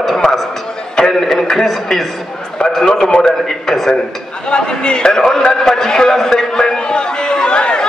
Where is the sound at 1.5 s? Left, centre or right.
Centre.